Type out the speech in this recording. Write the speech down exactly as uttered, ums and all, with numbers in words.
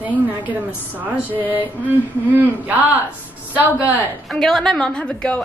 Thing, I get to massage it. Mm-hmm. Yes, so good. I'm gonna let my mom have a go.